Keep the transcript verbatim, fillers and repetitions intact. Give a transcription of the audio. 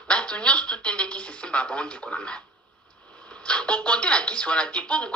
Bato nyonso tu te nde kisi esimbaka bango. Ndeko na ngai, kokonte na kisi wana te mpo.